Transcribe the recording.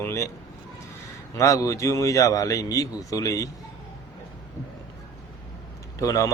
လင့် ငါ့ကို ကျွေးမွေးကြပါလိမ့်မည်ဟု ဆိုလေ၏။ ထို့နောက်မ